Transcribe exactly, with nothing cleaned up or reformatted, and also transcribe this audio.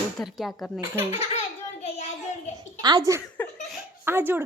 उधर क्या करने गए? જોડ ગઈ, આ જોડ ગઈ. आज आज.